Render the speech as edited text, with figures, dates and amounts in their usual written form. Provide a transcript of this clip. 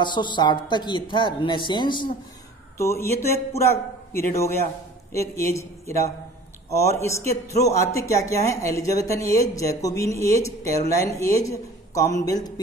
760 तक ये था रिनेसेंस। तो ये तो एक पूरा पीरियड हो गया, एक एज इरा। और इसके थ्रू आते क्या क्या है? Elizabethan age, Jacobean age, Caroline age, Commonwealth।